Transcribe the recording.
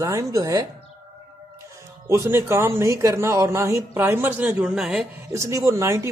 जो है उसने काम नहीं करना और ना ही प्राइमर्स ने जुड़ना है, इसलिए वो 90।